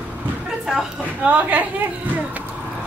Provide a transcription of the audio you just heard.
Put a towel. Oh, okay. Yeah.